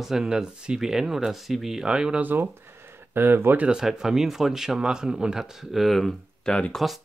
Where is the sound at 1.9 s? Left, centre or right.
Centre.